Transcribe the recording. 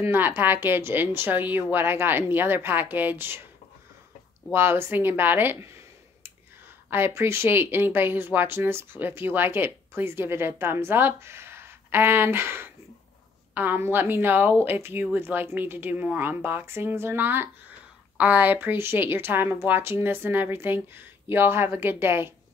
In that package and show you what I got in the other package while I was thinking about it. I appreciate anybody who's watching this. If you like it, please give it a thumbs up. And let me know if you would like me to do more unboxings or not. I appreciate your time of watching this and everything. You all have a good day.